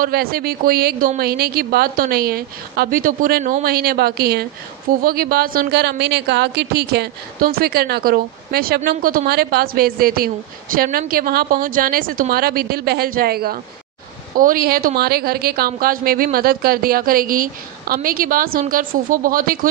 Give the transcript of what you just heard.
और वैसे भी कोई 1-2 महीने की बात तो नहीं है, अभी तो पूरे 9 महीने बाकी हैं। फूफो की बात सुनकर अम्मी ने कहा कि ठीक है, तुम फिक्र ना करो, मैं शबनम को तुम्हारे पास भेज देती हूँ। शबनम के वहाँ पहुँच जाने से तुम्हारा भी दिल बहल जाएगा और यह तुम्हारे घर के कामकाज में भी मदद कर दिया करेगी। अम्मी की बात सुनकर फूफो बहुत ही खुश।